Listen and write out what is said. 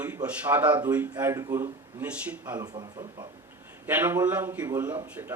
বা সাদা দই অ্যাড করুন, নিশ্চিত ভালো ফলাফল পাবেন। কেন বললাম, কি বললাম সেটা।